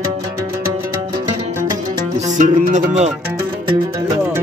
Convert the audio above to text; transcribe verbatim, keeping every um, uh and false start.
والسر النغمة.